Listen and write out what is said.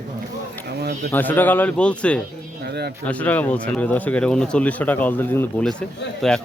900 টাকা অলরেডি বলছে, 900 টাকা বলছেন। প্রিয় দর্শক, এটা 3900 টাকা অলরেডি কিন্তু বলেছে। তো এখন।